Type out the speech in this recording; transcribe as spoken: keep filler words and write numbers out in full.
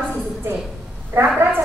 สี่สิบเจ็ด รับราช